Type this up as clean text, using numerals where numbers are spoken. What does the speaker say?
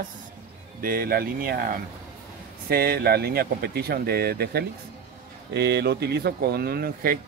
De la línea C, la línea Competition de Helix. Lo utilizo con un G.